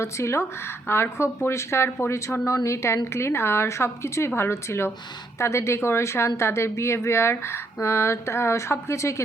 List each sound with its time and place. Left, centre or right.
0.0 s speech: left